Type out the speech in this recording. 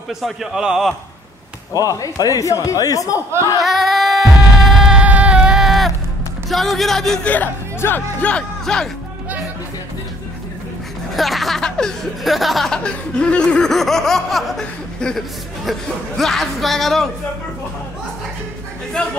O pessoal aqui, ó lá, ó. Ó, olha isso, mano, olha isso. Joga o Gui na piscina! Joga, joga, joga! Nossa, escorrega não!